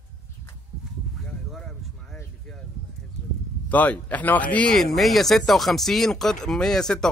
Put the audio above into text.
لا، الورقة مش معايا اللي فيها الحسبة دي. طيب إحنا واخدين 156 156.